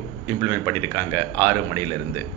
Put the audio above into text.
Implement பண்ணியிருக்காங்க 6 மணிலேருந்து.